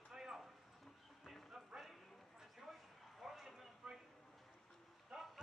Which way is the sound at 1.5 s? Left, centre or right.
Centre.